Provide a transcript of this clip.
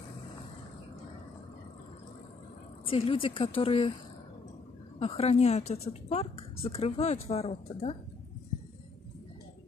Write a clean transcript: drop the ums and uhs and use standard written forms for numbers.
Те люди, которые охраняют этот парк, закрывают ворота, да?